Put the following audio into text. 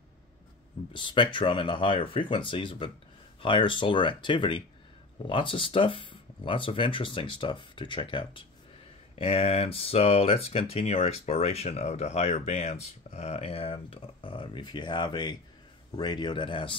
spectrum and the higher frequencies, but higher solar activity. Lots of stuff, lots of interesting stuff to check out. And so let's continue our exploration of the higher bands. And if you have a radio that has